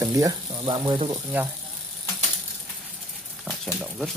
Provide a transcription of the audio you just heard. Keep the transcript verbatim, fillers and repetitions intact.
Từng đĩa ba mươi tốc độ khác nhau. Đó, chuyển động rất.